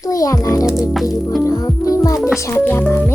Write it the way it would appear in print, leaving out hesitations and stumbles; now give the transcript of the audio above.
တွေ့ရလားတော့မသိဘူးပေါ့နော်။ပြီးမှသေချာပြပါမယ်။